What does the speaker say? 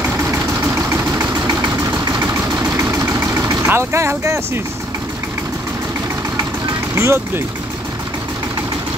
হালকায় হালকায় আসিস, দুইত দে।